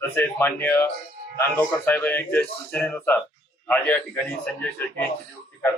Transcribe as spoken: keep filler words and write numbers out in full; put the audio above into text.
तसेच मान्य नांदगावकर साहेब यांच्या सूचनेनुसार आज या ठिकाणी संजय शेळके यांची नियुक्ती करण्यात.